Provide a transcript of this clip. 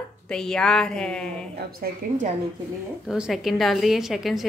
तैयार है। अब सेकंड जाने के लिए। तो सेकंड डाल रही है, सेकंड से।